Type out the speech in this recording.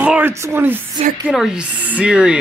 22nd, are you serious?